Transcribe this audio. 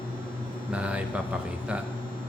Na ipapakita.